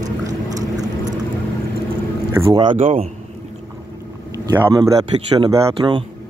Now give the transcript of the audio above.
Everywhere I go. You all remember that picture in the bathroom?